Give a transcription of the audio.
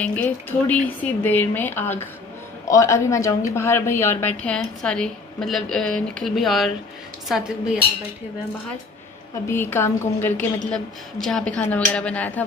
थोड़ी सी देर में आग। और अभी मैं जाऊंगी बाहर, भैया और बैठे हैं सारे, मतलब निखिल भैया और सात्विक भैया बैठे हुए हैं बाहर। अभी काम कुम करके, मतलब जहाँ पे खाना वगैरह बनाया था।